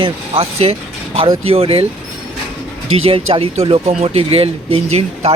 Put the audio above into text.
আসছে ভারতীয় rail diesel চালিত locomotive rail engine. তার।